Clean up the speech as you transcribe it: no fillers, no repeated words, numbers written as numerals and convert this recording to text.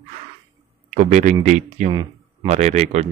Covering date yung marirecord.